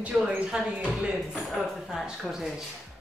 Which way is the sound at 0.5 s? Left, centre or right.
Centre.